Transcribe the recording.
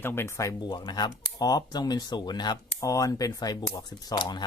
ต้องเป็นไฟบวกนะครับ off ต้องเป็น0นะครับ on เป็นไฟบวก 12 นะครับ